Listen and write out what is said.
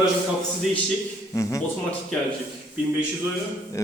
Aracın kapısı değişecek. Otomatik gelecek. 1500 euro.